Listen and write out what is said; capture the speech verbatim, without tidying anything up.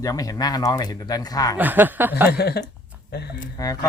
ยังไม่เห็นหน้าน้องเลยเห็นแต่ด้านข้าง นะ